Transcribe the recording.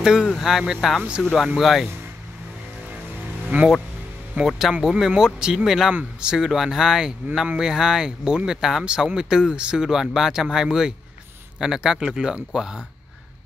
4 28 sư đoàn 10, 1 141 95 sư đoàn 2, 52 48 64 sư đoàn 320. Đó là các lực lượng của.